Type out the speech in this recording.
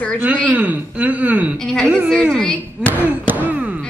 Surgery? And you had to get surgery?